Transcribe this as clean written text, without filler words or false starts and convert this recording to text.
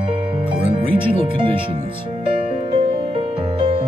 Current regional conditions.